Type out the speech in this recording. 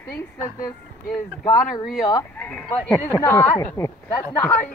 Thinks that this is gonorrhea, but it is not. That's not how you